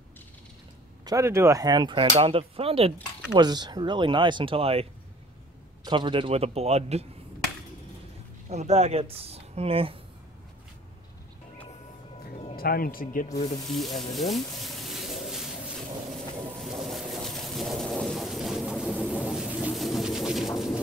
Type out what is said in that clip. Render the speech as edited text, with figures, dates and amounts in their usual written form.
Try to do a handprint. On the front it was really nice until I covered it with a blood. On the back it's meh. Time to get rid of the evidence.